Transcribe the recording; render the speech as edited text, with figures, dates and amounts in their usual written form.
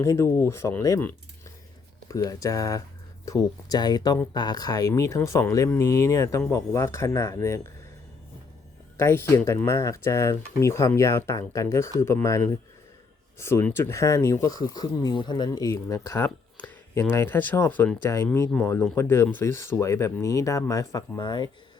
ให้ดู2เล่ม เผื่อจะถูกใจต้องตาไข่มีดทั้งสองเล่มนี้เนี่ยต้องบอกว่าขนาดเนี่ย ใกล้เคียงกันมาก จะมีความยาวต่างกันก็คือประมาณ 0.5 นิ้วก็คือครึ่งนิ้วเท่านั้นเองนะครับ ยังไงถ้าชอบสนใจมีดหมอหลวงพ่อเดิมสวยๆแบบนี้ด้ามไม้ฝักไม้